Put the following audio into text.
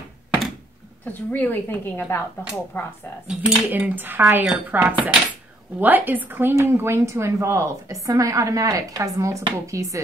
So it's really thinking about the whole process. The entire process. What is cleaning going to involve? A semi-automatic has multiple pieces.